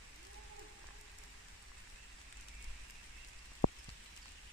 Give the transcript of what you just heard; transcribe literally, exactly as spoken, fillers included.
(no speech)